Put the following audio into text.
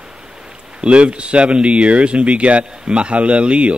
lived 70 years and begat Mahalaleel.